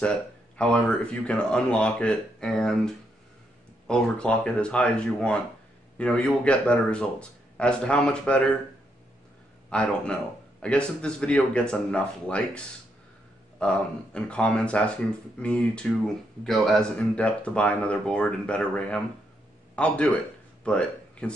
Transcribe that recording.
However, if you can unlock it and overclock it as high as you want, you know, you will get better results. As to how much better, I don't know. I guess if this video gets enough likes and comments asking me to go as in-depth to buy another board and better RAM, I'll do it. But